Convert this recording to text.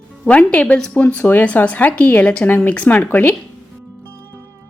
1 table spoon soya sauce ಹಾಕಿ ಎಲ್ಲ ಚೆನ್ನಾಗಿ mix ಮಾಡ್ಕೊಳ್ಳಿ.